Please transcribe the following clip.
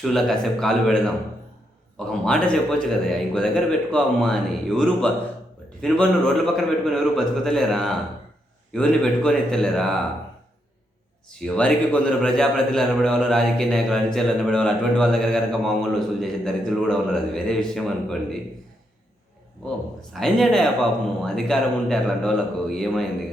షూలో కాసేపు కాలు పెడదాం, ఒక మాట చెప్పొచ్చు కదా, ఇంకో దగ్గర పెట్టుకో అమ్మా అని. ఎవరు టిఫిన్ బండ్లు రోడ్ల పక్కన పెట్టుకుని ఎవరు బతుకుతలేరా? ఎవరిని పెట్టుకొని ఎత్తలేరా? చివరికి కొందరు ప్రజాప్రతినిధులు అనబడే వాళ్ళు, రాజకీయ నాయకులు అనుచరులు అనబడే వాళ్ళు, అటువంటి వాళ్ళ దగ్గర కనుక మామూలు వసూలు చేసే దరిద్రులు కూడా ఉన్నారు. అది వేరే విషయం అనుకోండి. ఓ సాయం చేయండి అయ్యా పాపము, అధికారం ఉంటే అట్లాంటి వాళ్ళకు ఏమైంది?